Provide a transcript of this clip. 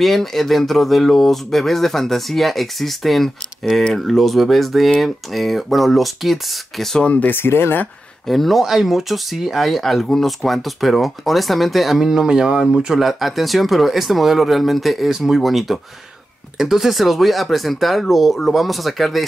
Bien, dentro de los bebés de fantasía existen los bebés de, bueno, los kits que son de Sirena. No hay muchos, sí hay algunos cuantos, pero honestamente a mí no me llamaban mucho la atención, pero este modelo realmente es muy bonito. Entonces se los voy a presentar, lo vamos a sacar de